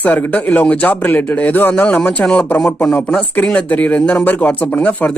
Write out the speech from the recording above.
இருக்கட்டும், இல்ல உங்க ஜாப் ரிலேட்டட் எதுவாக இருந்தாலும் நம்ம சேனல்ல ப்ரமோட் பண்ணோம் அப்படின்னா ஸ்கிரீன்ல தெரியுற இந்த நம்பருக்கு வாட்ஸ்அப் பண்ணுங்க. ஃபர்தர்.